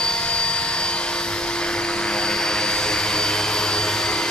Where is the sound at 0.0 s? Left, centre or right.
Left.